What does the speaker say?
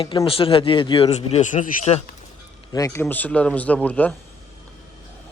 Renkli mısır hediye ediyoruz biliyorsunuz. İşte renkli mısırlarımız da burada.